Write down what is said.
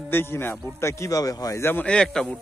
দেখি না ভুট্টা কিভাবে হয়। যেমন এই একটা ভুট্টা।